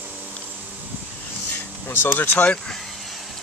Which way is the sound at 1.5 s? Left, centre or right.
Left.